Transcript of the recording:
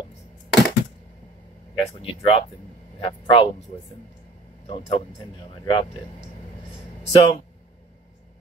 I guess when you drop them, you have problems with them. Don't tell Nintendo I dropped it. So,